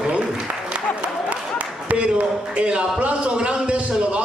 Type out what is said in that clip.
Pero el aplauso grande se lo da.